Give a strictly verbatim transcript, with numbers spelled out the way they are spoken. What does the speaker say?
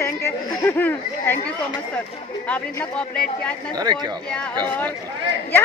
Thank you, thank you so much sir, आपने इतना cooperate किया, इतना सपोर्ट किया। और।